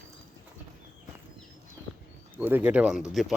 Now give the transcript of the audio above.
ওরে গেটে বান্ধ দিয়ে।